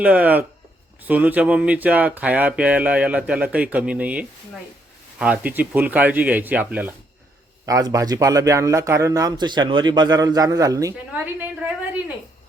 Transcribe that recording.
सोनूच्या मम्मीच्या खाया प्यायला याला त्याला काही कमी नाही आहे. नाही. हा, तिची फुल काळजी घ्यायची आपल्याला. आज भाजीपाला बी आणला, कारण आमचं शनिवारी बाजाराला जाणं झालं नाही. शनिवारी नाही, रविवारी नाही.